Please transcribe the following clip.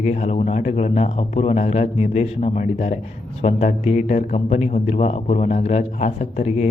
ಹಲವು ನಾಟಕಗಳನ್ನು ಅಪೂರ್ವ ನಾಗರಾಜ್ ನಿರ್ದೇಶನ ಮಾಡಿದ್ದಾರೆ. ಸ್ವಂತ ಥಿಯೇಟರ್ ಕಂಪನಿ ಹೊಂದಿರುವ ಅಪೂರ್ವ ನಾಗರಾಜ್ ಆಸಕ್ತರಿಗೆ.